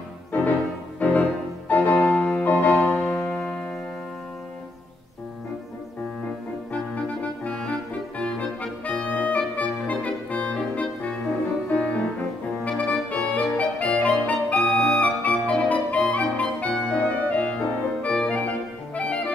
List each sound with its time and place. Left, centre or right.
0.3 s music: left
7.4 s music: centre
8.2 s clarinet: centre
9.8 s music: left
13.1 s clarinet: left
14.7 s music: centre
15.0 s clarinet: left